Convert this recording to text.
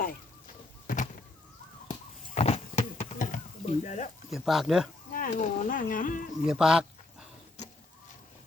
ระเบิดได้แล้ว อย่าปากเด้อ หน้างอหน้างำ อย่าปาก